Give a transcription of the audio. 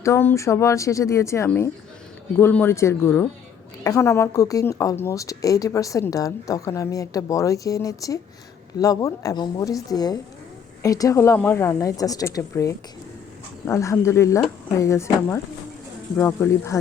একদম সবার শেষে দিয়েছি আমি গোলমরিচের গুঁড়ো। এখন আমার কুকিং অলমোস্ট 80% ডান। তখন আমি একটা বড়ই খেয়ে নিচ্ছি লবণ এবং মরিচ দিয়ে। এটা হলো আমার রান্নায় জাস্ট একটা ব্রেক। আলহামদুলিল্লাহ হয়ে গেছে আমার ব্রকলি ভাজা।